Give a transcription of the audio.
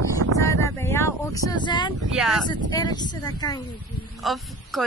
Zou dat bij jou ook zo zijn? Ja. Dat is het ergste dat kan gebeuren. Of.